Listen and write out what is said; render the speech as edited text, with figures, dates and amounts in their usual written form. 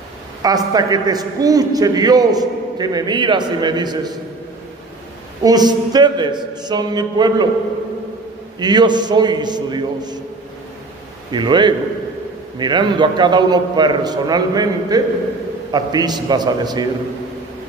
Hasta que te escuche Dios, que me miras y me dices: ustedes son mi pueblo y yo soy su Dios. Y luego, mirando a cada uno personalmente, a ti vas a decir: